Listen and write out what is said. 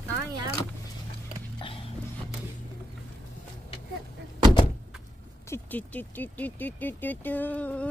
I am.